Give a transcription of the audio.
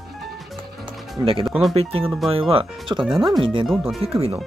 いいんだけど、このピッキングの場合は、ちょっと斜めにね、どんどん手首の